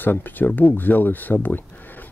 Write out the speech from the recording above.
Санкт-Петербург, взял ее с собой.